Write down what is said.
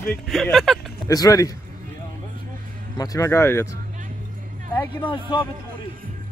Ist ready. Mach dich mal geil jetzt. Ey, geh mal ins Tor bitte, Brudi.